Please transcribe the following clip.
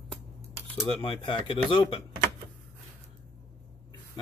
so that my packet is open.